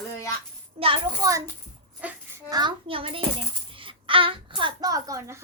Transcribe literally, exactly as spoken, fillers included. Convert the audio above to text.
เลยอะ เดี๋ยวทุกคน เอ้ายังไม่ได้อยู่เลยอ่ะ ขอต่อก่อนนะคะ